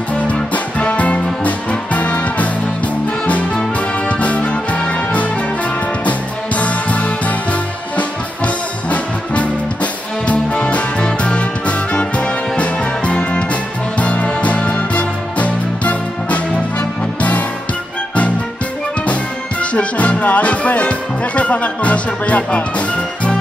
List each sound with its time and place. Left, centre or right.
0.3 s music: left
3.5 s music: left
19.6 s music: left